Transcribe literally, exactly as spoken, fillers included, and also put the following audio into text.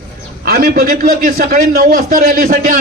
आम्ही बघितलं की सकाळी नऊ वाजता रॅलीसाठी.